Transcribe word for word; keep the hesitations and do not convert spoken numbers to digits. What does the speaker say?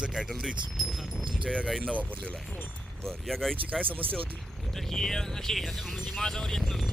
Cattle rich तुमच्या या गायींना वापरलेला आहे. हो. बरं, या गायीची काय समस्या होती? तर ही हे म्हणजे माझ्यावर येत नव्हती.